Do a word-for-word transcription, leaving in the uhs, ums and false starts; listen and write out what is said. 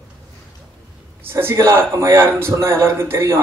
சசிகலா அம்மையார்னு சொன்னால் எல்லாருக்கும் தெரியும்.